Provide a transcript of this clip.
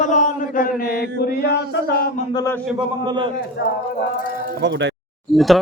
करणे कुरिया सदा मंगल शुभ मंगल. मित्र.